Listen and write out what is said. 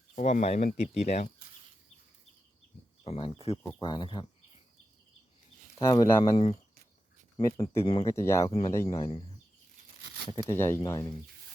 เพราะว่าไหมมันติดดีแล้ว ประมาณคืบกว่าๆนะครับ ถ้าเวลามัน เม็ดมันตึงมันก็จะยาวขึ้นมาได้อีกหน่อยหนึ่งครับ แล้วก็จะใหญ่อีกหน่อยหนึ่ง